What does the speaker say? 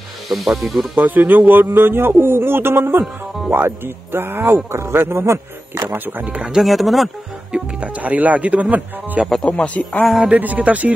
Tempat tidur pasiennya warnanya ungu teman-teman. Wadidaw, keren teman-teman. Kita masukkan di keranjang ya teman-teman. Yuk kita cari lagi teman-teman. Siapa tahu masih ada di sekitar sini.